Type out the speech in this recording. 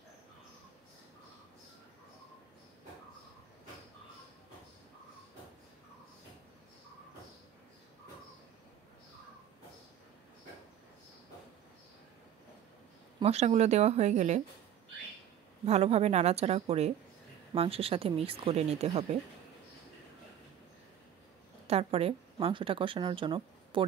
মশলাগুলো দেওয়া হয়ে গেলে ভালোভাবে নাড়াচাড়া করে মাংসের সাথে মিক্স করে নিতে হবে। তারপরে মাংসটা কষানোর জন্য।